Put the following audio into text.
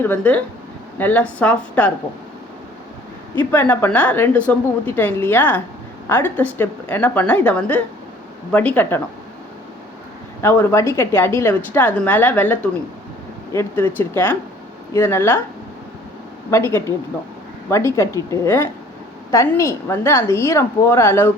வந்து நல்லா சாஃப்டாக இருக்கும். இப்போ என்ன பண்ணால் 2 சொம்பு ஊற்றிட்டேன் இல்லையா? அடுத்த ஸ்டெப் என்ன பண்ணால் இதை வந்து வடிகட்டணும். நான் ஒரு வடிகட்டி அடியில் வச்சுட்டு அது மேலே வெள்ளை துணி எடுத்து வச்சுருக்கேன். இதை நல்லா வடிகட்டிடணும். வடிகட்டிட்டு தண்ணி வந்து அந்த ஈரம் போகிற அளவுக்கு.